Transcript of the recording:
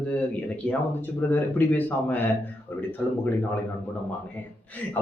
Brother, எனக்கு ஏன் வந்துச்சு பிரதர், எப்படி பேசாம அவருடைய தழும்புகளினாலே நான் குணமானேன்.